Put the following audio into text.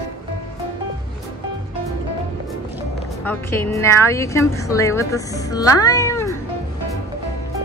Okay, now you can play with the slime.